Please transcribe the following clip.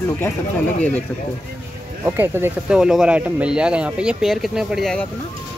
Look है सबसे अलग, ये देख सकते हो। ओके, तो देख सकते हो all over item मिल जाएगा यहाँ पे। ये पेयर कितने पड़ जाएगा अपना?